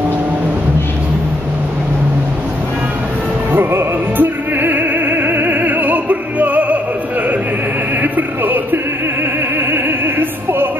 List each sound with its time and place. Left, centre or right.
3.5 s music: right
9.7 s opera: right